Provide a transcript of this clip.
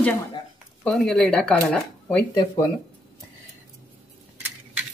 ಫೋನ್ಗೆಲ್ಲ ಇಡೋಕ್ಕಾಗಲ್ಲ, ಹೋಯ್ತೆ phone.